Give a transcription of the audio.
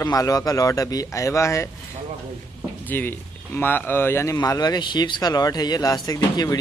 मालवा का लॉट अभी आया हुआ है जी, यानी मालवा के शीप्स का लॉट है ये। लास्ट तक देखिए।